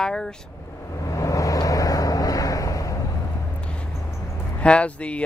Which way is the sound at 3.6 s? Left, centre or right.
Centre.